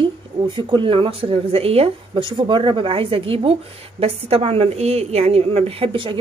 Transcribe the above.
وفي كل العناصر الغذائية. بشوفه بره ببقى عايزه أجيبه، بس طبعا ما إيه يعني ما بحبش أجيب.